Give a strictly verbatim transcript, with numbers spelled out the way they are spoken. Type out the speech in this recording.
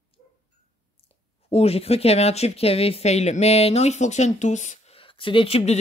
Oh, j'ai cru qu'il y avait un tube qui avait fail. Mais non, ils fonctionnent tous. C'est des tubes de